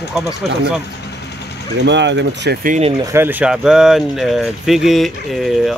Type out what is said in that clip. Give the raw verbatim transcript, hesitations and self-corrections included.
وخمستاشر سم. يا جماعة زي ما أنتم شايفين ان خالي شعبان آه، الفقي آه،.